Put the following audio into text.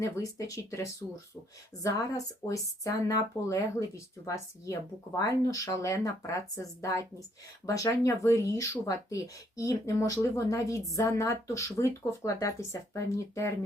Не вистачить ресурсу. Зараз ось ця наполегливість у вас є, буквально шалена працездатність, бажання вирішувати і, можливо, навіть занадто швидко вкладатися в певні терміни.